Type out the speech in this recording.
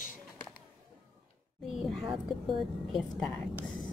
You have to put gift tags.